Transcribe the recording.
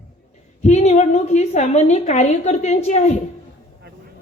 ही निवडणूक ही सामान्य कार्यकर्त्यांची आहे.